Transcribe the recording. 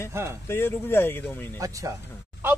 हाँ। तो ये रुक जाएगी 2 महीने। अच्छा। हाँ। अब।